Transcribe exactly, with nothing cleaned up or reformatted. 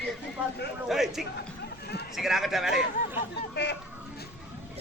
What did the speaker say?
எட்டி பார்த்து உள்ள ஏய், சீ. சீக்கிரம் ஆகட்டும் வேலையை.